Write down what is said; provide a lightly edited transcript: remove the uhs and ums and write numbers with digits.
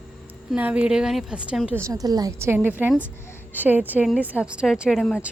నా వీడియో కానీ first time చూసినట్లయితే లైక్ చేయండి ఫ్రెండ్స్, షేర్ చేయండి, సబ్స్క్రైబ్ చేయడం మర్చిపోకండి.